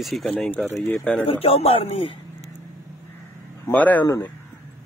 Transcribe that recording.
किसी का नहीं कर रही ये पैनाडोल। क्यों मारनी है? मारा है उन्होंने।